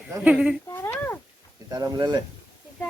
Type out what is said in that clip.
સીતારામ લે લે.